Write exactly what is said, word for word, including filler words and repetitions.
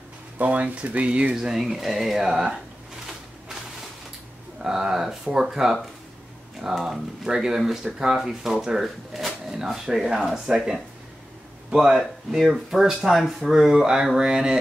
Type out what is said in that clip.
Going to be using a uh, uh, four cup um, regular Mister Coffee filter, and I'll show you how in a second. But the first time through, I ran it.